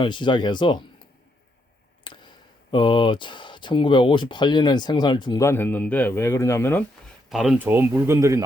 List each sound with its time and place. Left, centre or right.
0.0 s speech: centre
2.1 s a sound: centre
2.7 s speech: centre
7.3 s speech: centre